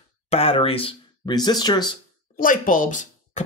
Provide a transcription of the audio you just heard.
batteries, resistors, light bulbs,